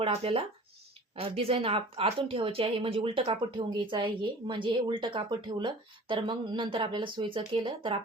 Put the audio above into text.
आपल्याला डिझाईन आतून ठेवायची आहे, म्हणजे उलटं कापड ठेवून घ्यायचं आहे हे. म्हणजे उलटं कापड ठेवलं तर मग नंतर आपल्याला सुईचं केलं तर.